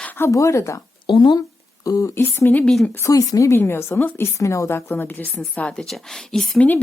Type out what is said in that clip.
Ha bu arada onun soy ismini bilmiyorsanız ismine odaklanabilirsiniz sadece. İsmini.